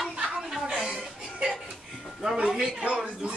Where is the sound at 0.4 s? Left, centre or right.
Centre.